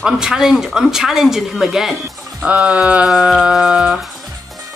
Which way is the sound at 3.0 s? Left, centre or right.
Centre.